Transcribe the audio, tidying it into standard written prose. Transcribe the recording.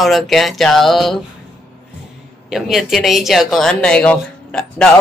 Rồi kìa, trời ơi. Giống như teenager, còn anh này còn.